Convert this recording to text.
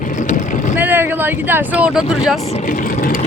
Nereye kadar giderse orada duracağız.